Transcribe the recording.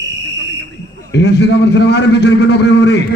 മത്സരം ആരംഭിച്ചിരിക്കുന്നു പ്രിയമുള്ളവരെ.